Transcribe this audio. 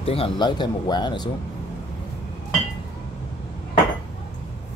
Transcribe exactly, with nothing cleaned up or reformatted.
Tiến hành lấy thêm một quả này xuống.